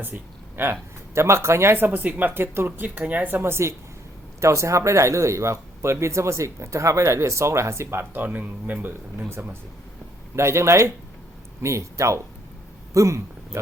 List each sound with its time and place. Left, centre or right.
0.0 s speech: right